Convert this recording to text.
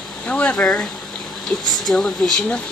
However, it's still a vision of